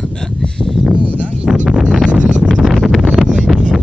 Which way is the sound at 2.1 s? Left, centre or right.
Right.